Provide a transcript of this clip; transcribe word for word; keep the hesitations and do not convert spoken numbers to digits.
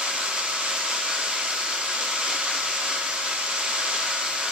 (no speech)